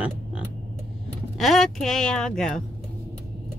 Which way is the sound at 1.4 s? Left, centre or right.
Centre.